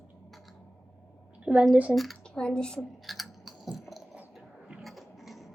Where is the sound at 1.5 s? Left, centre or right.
Centre.